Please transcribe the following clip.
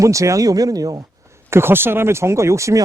재앙이 오면은요, 그 겉사람의 정과 욕심이.